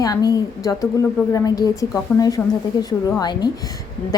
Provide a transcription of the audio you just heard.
আমি যতগুলো প্রোগ্রামে গিয়েছি কখনোই সন্ধ্যা থেকে শুরু হয়নি।